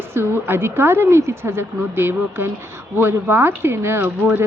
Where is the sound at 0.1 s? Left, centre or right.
Right.